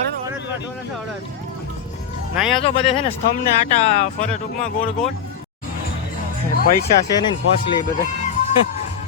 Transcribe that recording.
અડદ વાઢવાના છે, અડદ. ના, અહીંયા તો બધે છે ને સ્તંભને આટા ફરે ટૂંકમાં ગોળ ગોળ. પૈસા છે નહીં ને પર્સ લે બધે.